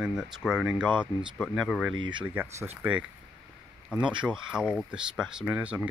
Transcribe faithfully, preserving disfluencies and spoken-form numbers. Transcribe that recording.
That's grown in gardens but never really usually gets this big. I'm not sure how old this specimen is. I'm